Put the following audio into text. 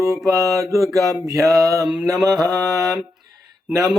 ಗುರುಪಾದುಕಾಭ್ಯಾಂ ನಮಃ. ನಮೋ.